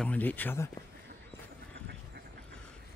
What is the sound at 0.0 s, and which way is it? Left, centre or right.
Speech, centre.